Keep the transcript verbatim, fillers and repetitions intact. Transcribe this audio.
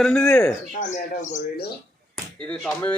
ఇది? ఇది తొంభై.